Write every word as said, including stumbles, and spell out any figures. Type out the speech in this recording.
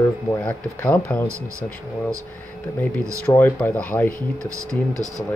More active compounds in essential oils that may be destroyed by the high heat of steam distillation.